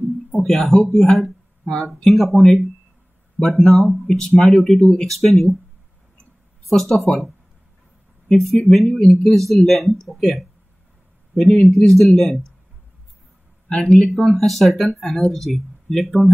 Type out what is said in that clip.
Okay, I hope you had think upon it, but now it's my duty to explain you. First of all, when you increase the length, okay, when you increase the length, an electron has certain energy. Electron